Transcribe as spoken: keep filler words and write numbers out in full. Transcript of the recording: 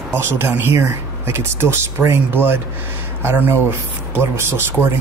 Also down here, like it's still spraying blood. I don't know if blood was still squirting.